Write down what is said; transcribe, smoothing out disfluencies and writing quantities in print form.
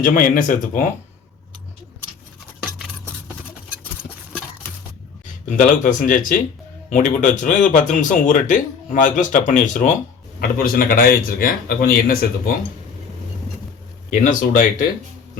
கொஞ்சமாக எண்ணெய் சேர்த்துப்போம். இந்த அளவுக்கு பிசைஞ்சாச்சு. மூடி போட்டு வச்சுருவோம். இது ஒரு 10 நிமிஷம் ஊறட்டு நம்ம அதுக்குள்ளே ஸ்டப் பண்ணி வச்சுருவோம். அடுப்பு ஒரு சின்ன கடாயை வச்சுருக்கேன். அது கொஞ்சம் எண்ணெய் சேர்த்துப்போம். எண்ணெய் சூடாகிட்டு.